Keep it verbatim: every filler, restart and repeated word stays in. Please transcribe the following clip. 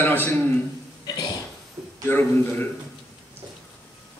오신 여러분들.